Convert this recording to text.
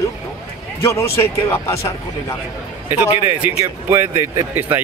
Yo no sé qué va a pasar con el acueducto. Eso quiere decir que puede estallar.